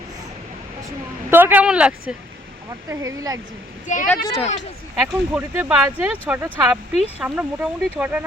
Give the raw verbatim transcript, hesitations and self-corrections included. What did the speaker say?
তোর কেমন লাগছে? আমার তো হেভি লাগছে। এটার জন্য এখন ঘড়িতে বাজে ছটা ছাব্বিশ। আমরা মোটামুটি ছটা।